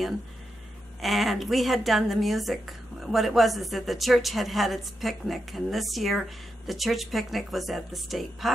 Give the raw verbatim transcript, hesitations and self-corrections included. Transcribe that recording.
And we had done the music. What it was is that the church had had its picnic, and this year the church picnic was at the state park.